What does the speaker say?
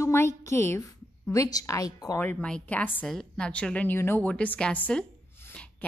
To my cave, which I called my castle. Now children, you know what is castle?